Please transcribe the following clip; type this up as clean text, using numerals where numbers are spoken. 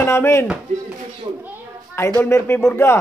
Namin. Idol Murphy Burga.